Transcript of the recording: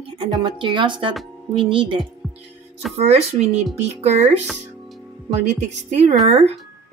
And the materials that we needed. So first, we need beakers, magnetic stirrer,